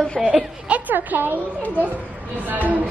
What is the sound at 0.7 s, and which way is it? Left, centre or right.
Speech, right.